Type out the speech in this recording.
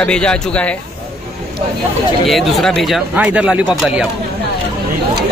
भेजा आ चुका है, ये दूसरा भेजा। हाँ, इधर लॉलीपॉप डालिए आप।